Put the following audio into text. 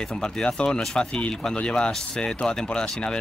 Hizo un partidazo, no es fácil cuando llevas toda la temporada sin haber